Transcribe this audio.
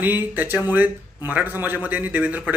आणि त्याच्यामुळे मराठा समाजामध्ये आणि देवेंद्र फडणवीस.